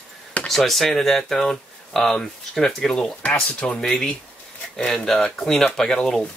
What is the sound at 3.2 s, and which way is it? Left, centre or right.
Speech, left.